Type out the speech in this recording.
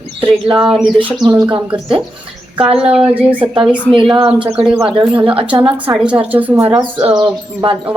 ट्रेडला निदेशक म्हणून काम करते. काल जे 27 मेला आमच्याकडे वादळ झालं, अचानक 4:30च्या सुमारास.